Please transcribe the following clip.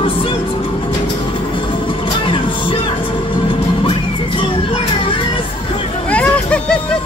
Pursuit! I am shot! The winner is...